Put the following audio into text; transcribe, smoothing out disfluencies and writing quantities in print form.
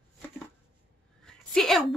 See, it